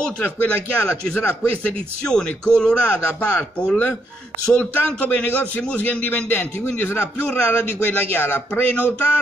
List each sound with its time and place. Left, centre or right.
0.2 s a man's voice: left
2.0 s a man's voice: centre; by 8.9 s left